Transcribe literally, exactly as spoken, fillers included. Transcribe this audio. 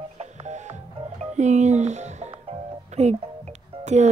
He's pretty.